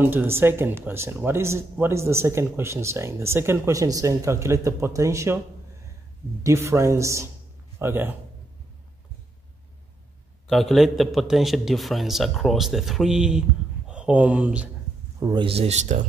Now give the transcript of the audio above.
On to the second question. What is the second question saying? The second question is saying calculate the potential difference. Okay. Calculate the potential difference across the 3 ohms resistor.